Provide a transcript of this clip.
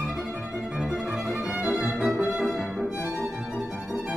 (no speech)